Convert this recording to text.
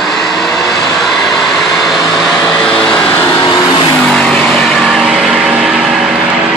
(no speech)